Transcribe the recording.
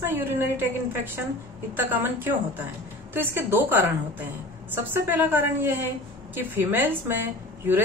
Urinary tract infection इतना common क्यों होता है? तो इसके दो कारण होते हैं। सबसे पहला कारण यह है कि फीमेल्स में